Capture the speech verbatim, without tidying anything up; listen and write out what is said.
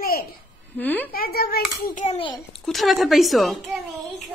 হুম, কোথায় ব্যথা পাইছো?